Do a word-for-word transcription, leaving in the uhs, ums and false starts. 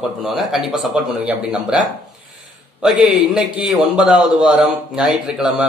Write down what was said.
பண்ணுவாங்க. கண்டிப்பா சப்போர்ட் பண்ணுவீங்க அப்படின்னு நம்புறேன். ஓகே, இன்னைக்கு ஒன்பதாவது வாரம் ஞாயிற்றுக்கிழமை.